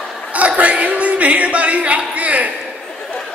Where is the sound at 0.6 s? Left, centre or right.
Right.